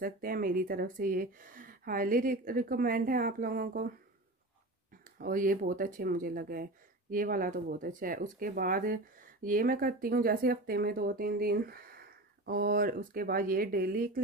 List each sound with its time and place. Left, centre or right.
0.0 s speech: right
5.2 s speech: right